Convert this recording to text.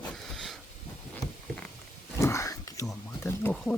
І ламати неохота.